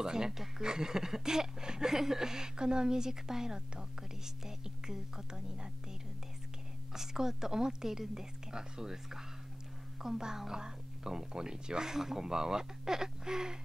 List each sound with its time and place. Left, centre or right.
0.0 s speech: right
6.9 s a woman's voice: centre
11.9 s a woman's voice: centre